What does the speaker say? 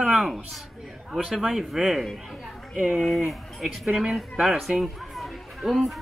Manaus, você vai ver, experimentar assim, um